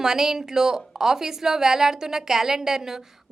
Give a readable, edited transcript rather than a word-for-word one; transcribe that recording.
మన ఇంట్లో, ఆఫీస్లో వేలాడుతున్న క్యాలెండర్ను.